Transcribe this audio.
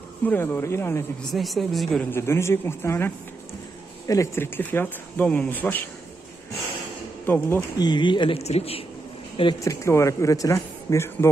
Buraya doğru ilerlediğimizde ise bizi görünce dönecek muhtemelen. Elektrikli Fiat Doblo'muz var. Doblo EV elektrik. Elektrikli olarak üretilen bir Doblo.